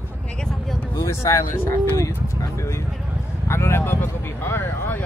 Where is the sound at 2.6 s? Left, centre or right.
Left.